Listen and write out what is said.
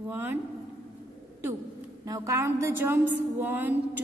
1, 2. Now count the jumps. 1,